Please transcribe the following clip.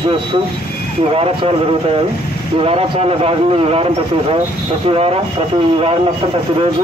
చేస్తూ ఈ వారోత్సవాలు జరుగుతాయి. ఈ వారోత్సవాల్లో భాగంగా ఈ వారం ప్రతి వారం మొత్తం ప్రతిరోజు.